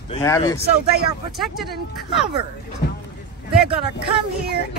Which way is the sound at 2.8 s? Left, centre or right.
Left.